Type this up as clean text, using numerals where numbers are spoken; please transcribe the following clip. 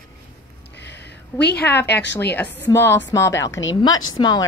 We have actually a small, small balcony, much smaller.